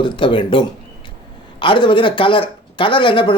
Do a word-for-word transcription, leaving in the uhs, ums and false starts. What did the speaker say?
பொருத்த வேண்டும். அடுத்து பார்த்தீங்கன்னா கலர். கலரில் என்ன பண்ண?